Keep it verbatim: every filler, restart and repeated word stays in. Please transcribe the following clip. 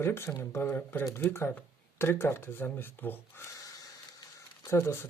Поліпшення бере, бере дві карти, три карти замість двох. Це досить.